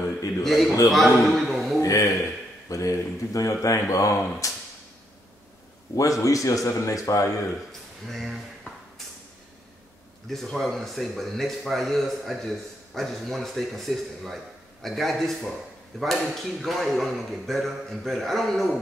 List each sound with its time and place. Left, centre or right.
0.4 s a man's voice: centre
1.8 s a sound: left
2.7 s a man's voice: left
5.9 s a man's voice: left
8.1 s speech: centre
10.3 s speech: centre